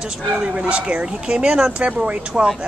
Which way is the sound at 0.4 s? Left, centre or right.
Right.